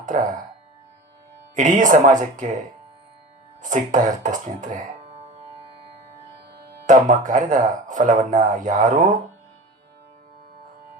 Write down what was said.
ಮಾತ್ರ ಇಡೀ ಸಮಾಜಕ್ಕೆ ಸಿಗ್ತಾ ಇರುತ್ತೆ ಸ್ನೇಹಿತರೆ. ತಮ್ಮ ಕಾರ್ಯದ ಫಲವನ್ನು ಯಾರೂ.